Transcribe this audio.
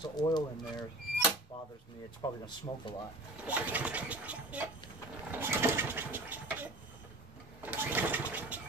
The oil in there bothers me. It's probably going to smoke a lot.